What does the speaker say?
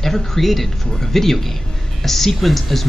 Ever created for a video game, a sequence as